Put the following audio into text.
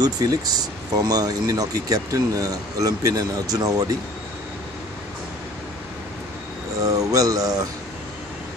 Jude Felix, former Indian hockey captain, Olympian and Arjuna awardee.